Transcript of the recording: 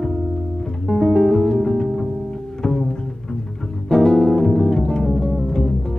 (no speech)